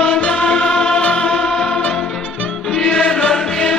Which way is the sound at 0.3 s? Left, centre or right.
Left.